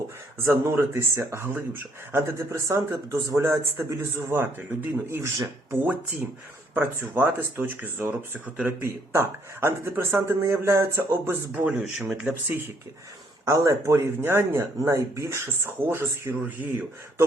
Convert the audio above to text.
Зануритися глибше. Антидепресанти дозволяють стабілізувати людину і вже потім працювати з точки зору психотерапії. Так, антидепресанти не являються обезболюючими для психіки, але порівняння найбільше схоже з хірургією.